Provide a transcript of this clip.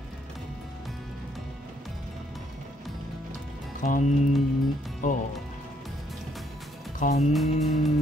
かん。